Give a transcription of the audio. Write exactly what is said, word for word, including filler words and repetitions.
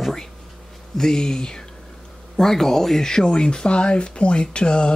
The Rigol is showing five point.